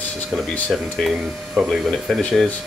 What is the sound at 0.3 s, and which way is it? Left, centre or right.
Speech, centre.